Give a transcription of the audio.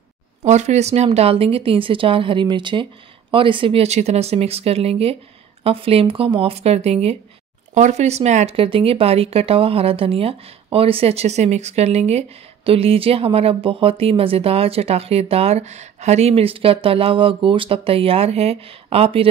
और फिर इसमें हम डाल देंगे 3 से 4 हरी मिर्चें और इसे भी अच्छी तरह से मिक्स कर लेंगे। अब फ्लेम को हम ऑफ़ कर देंगे और फिर इसमें ऐड कर देंगे बारीक कटा हुआ हरा धनिया और इसे अच्छे से मिक्स कर लेंगे। तो लीजिए, हमारा बहुत ही मज़ेदार चटाखेदार हरी मिर्च का तला हुआ गोश्त अब तैयार है। आप ये